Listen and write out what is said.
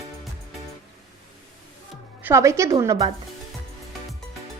সবাইকে ধন্যবাদ।